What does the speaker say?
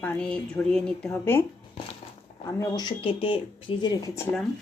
পানি ঝরিয়ে নিতে হবে। আমি অবশ্য কেটে ফ্রিজে রেখেছিলাম।